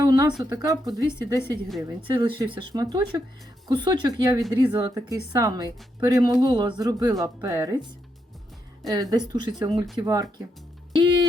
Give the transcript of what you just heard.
У нас отака по 210 гривень. Це лишився шматочок. Кусочок я відрізала такий самий, перемолола, зробила перець, десь тушиться в мультиварці. І